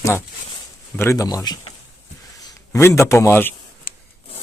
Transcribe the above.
На, бери да маж. Винь да помаж.